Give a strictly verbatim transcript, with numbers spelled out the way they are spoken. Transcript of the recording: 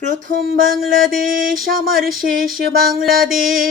প্রথম বাংলাদেশ আমার শেষ বাংলাদেশ।